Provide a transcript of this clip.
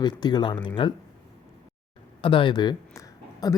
വ്യക്തികളാണ് നിങ്ങൾ. അതായത് അത്.